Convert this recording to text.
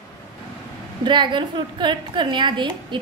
Dragon fruit cut करण्याआधी.